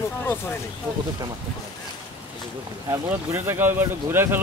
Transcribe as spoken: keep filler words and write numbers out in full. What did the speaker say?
হ্যাঁ, মুরাদ ঘুরে টাকা এবার একটু ঘুরে ফেলো।